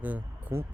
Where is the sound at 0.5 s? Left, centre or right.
Right.